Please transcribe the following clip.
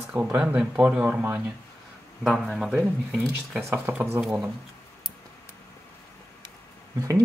Бренда Emporio Armani. Данная модель механическая с автоподзаводом. Механизм.